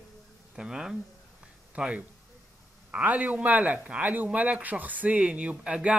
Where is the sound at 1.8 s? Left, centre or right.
Centre.